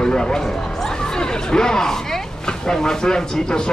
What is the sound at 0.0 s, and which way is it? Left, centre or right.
Speech, centre.